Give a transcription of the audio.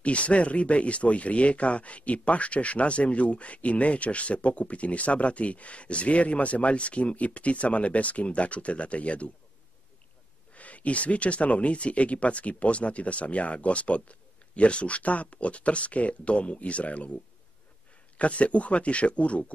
I sve ribe iz tvojih rijeka i pašćeš na zemlju i nećeš se pokupiti ni sabrati, zvijerima zemaljskim i pticama nebeskim daću te da te jedu. I svi će stanovnici egipatski poznati da sam ja Gospod, jer su štap od trske domu Izraelovu. Kad se uhvatiše u ruku